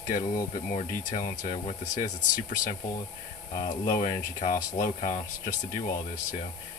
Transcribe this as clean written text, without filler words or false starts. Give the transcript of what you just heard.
Get a little bit more detail into what this is. It's super simple, low energy cost, low cost, just to do all this. So.